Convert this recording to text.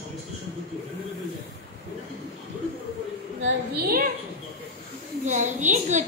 Goldie, Goldie, good.